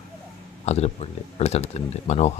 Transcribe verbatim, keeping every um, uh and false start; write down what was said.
അതിരപ്പള്ളി വെള്ളച്ചാട്ടത്തിന്റെ മനോഹര.